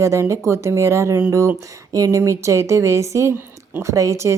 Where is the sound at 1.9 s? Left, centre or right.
Right.